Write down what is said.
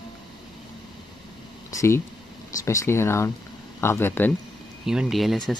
See, especially around our weapon, even DLSS.